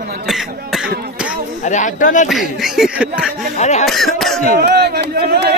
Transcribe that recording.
अरे हटो ना जी, अरे हटो ना जी।